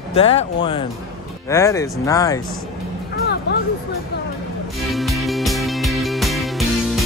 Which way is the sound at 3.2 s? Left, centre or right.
Left.